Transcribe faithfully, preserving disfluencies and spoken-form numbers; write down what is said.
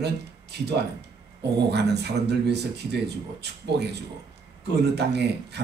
기도하는, 오고 가는 사람들 위해서 기도해주고 축복해주고 그 어느 땅에.